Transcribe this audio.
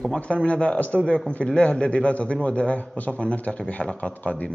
أكثر من هذا. أستودعكم في الله الذي لا تضل ودائعه، وسوف نلتقي في حلقات قادمة.